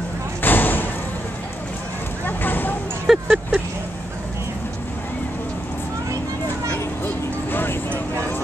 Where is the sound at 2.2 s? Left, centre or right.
Left.